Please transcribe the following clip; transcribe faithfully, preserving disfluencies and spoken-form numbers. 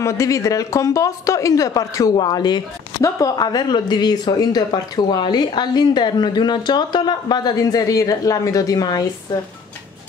Dividere il composto in due parti uguali. Dopo averlo diviso in due parti uguali, all'interno di una ciotola vado ad inserire l'amido di mais.